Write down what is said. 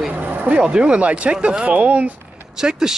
What are y'all doing? Like, check the phones. Check the.